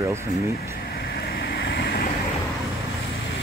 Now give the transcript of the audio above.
Grill some meat.